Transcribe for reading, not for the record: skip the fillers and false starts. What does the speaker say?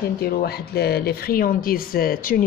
نديرو واحد les friandises.